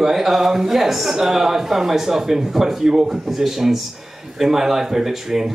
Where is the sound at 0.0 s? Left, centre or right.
Centre.